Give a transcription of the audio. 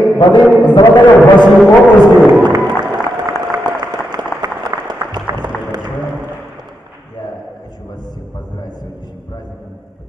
Вадим Золотарев, ваши оплески. Спасибо большое. Я хочу вас всех поздравить с сегодняшним праздником.